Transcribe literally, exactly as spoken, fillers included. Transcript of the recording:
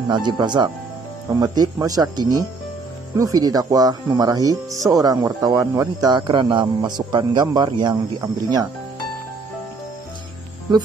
Najib Razak. Memetik Malaysiakini, Luffy didakwa memarahi seorang wartawan wanita kerana memasukkan gambar yang diambilnya.